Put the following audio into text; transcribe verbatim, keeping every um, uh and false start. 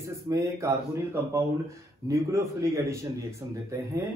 में carbonyl compound nucleophilic addition reaction देते हैं।